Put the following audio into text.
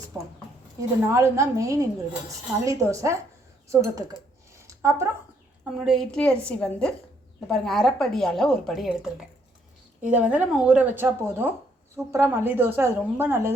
Spoon. இது நாலும் தான் மெயின் இன்க்ரீடியன்ஸ் மல்லி தோசை சுடுறதுக்கு. அப்புறம் நம்மளுடைய இட்லி அரிசி வந்து இந்த பாருங்கள், அரைப்படியால் ஒரு படி எடுத்திருக்கேன். இதை வந்து நம்ம ஊற வச்சா போதும், சூப்பராக மல்லி தோசை. அது ரொம்ப நல்லது.